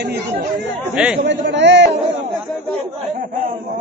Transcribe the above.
এই।